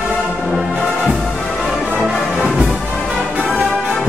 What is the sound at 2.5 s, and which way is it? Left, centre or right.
Music, right.